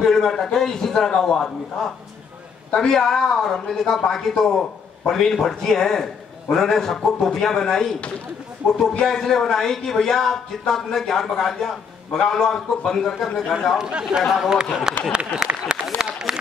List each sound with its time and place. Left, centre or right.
0.0 s a man's voice: centre
13.7 s speech: right
16.0 s a sound: centre